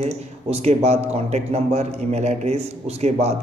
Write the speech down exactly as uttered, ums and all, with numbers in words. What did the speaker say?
उसके बाद contact number, email address, उसके बाद।